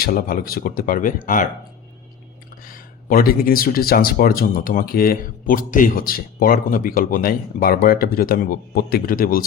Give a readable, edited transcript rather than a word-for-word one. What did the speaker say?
ইনশাল্লাহ ভালো কিছু করতে পারবে। আর পলিটেকনিক ইনস্টিটিউটে চান্স পাওয়ার জন্য তোমাকে পড়তেই হচ্ছে, পড়ার কোনো বিকল্প নেই। বারবার একটা ভিডিওতে আমি প্রত্যেক ভিডিওতে বলছি।